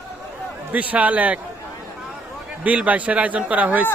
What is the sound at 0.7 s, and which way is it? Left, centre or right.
Speech, centre.